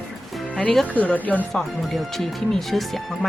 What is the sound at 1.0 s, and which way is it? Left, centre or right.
Speech, left.